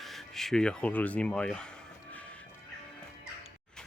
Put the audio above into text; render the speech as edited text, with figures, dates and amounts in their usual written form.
Що я ходжу, знімаю.